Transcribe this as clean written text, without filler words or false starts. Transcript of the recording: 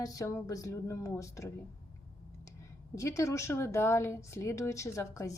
На цьому безлюдному острові. Діти рушили далі, слідуючи за вказівками.